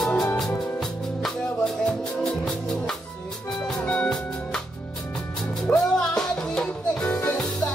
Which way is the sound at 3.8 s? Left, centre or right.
Centre.